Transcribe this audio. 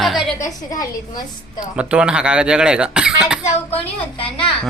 बरं कशी झालीत मस्त. मग तो आणि हा कागद वेगळा आहे का? हा चौकोनी होता ना.